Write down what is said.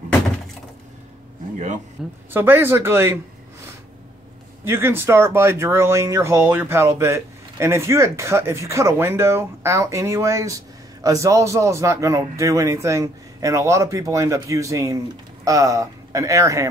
There you go. So basically, you can start by drilling your hole, your paddle bit, and if you cut a window out anyways, a Sawzall is not going to do anything, and a lot of people end up using an air hammer.